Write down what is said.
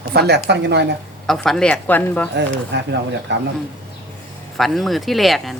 เอาฝันแรกฟังจักหน่อยนะ เอาฝันแรกก่อนบ่ เออ หาพี่น้องบ่อยากถามเนาะ ฝันมื้อที่แรกนั่น